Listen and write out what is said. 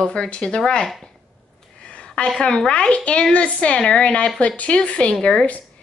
Over to the right. I come right in the center and I put two fingers.